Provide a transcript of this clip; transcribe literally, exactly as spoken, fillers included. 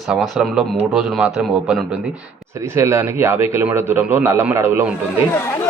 సంవత్సరంలో మూడు రోజులు మాత్రమే ఓపెన్ ఉంటుంది. శ్రీశైలానికి యాభై కిలోమీటర్ల దూరంలో నల్లమల అడవిలో ఉంటుంది.